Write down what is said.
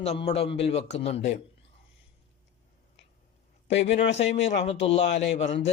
നമ്മുടെ മുമ്പിൽ വെക്കുന്നുണ്ട്. ഇപ്പൊ ഇബ്നു ഉസൈമീൻ റഹ്മത്തുള്ളാഹി അലൈഹി പറഞ്ഞത്,